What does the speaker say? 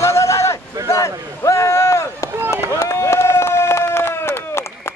Dai, dai, dai, dai!